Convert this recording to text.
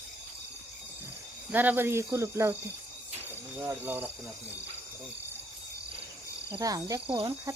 जरा बरी कुलूप लावते. गाड लावावं लागतं ना आतमध्ये. राम द्या, कोण खात.